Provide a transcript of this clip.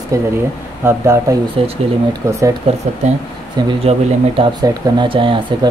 के ज़रिए आप डाटा यूसेज की लिमिट को सेट कर सकते हैं। सिंपली जो भी लिमिट आप सेट करना चाहें यहाँ से कर।